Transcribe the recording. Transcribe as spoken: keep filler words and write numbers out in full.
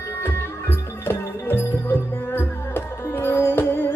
จะมีมนต์ดำหรือ